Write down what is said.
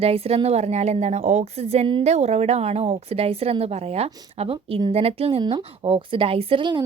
എന്ന് പറഞ്ഞാൽ എന്താണ്? ഓക്സിജൻ്റെ ഉറവിടമാണ് ഓക്സിഡൈസർ എന്ന് പറയുക. അപ്പം ഇന്ധനത്തിൽ നിന്നും ഓക്സിഡൈസറിൽ നിന്നും.